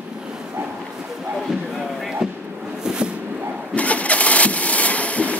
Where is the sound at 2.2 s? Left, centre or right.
Centre.